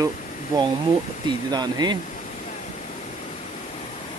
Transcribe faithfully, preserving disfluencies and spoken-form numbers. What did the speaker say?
Bong mu ti dan he.